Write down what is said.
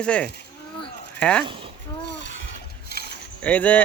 হ্যাঁ, এই যে।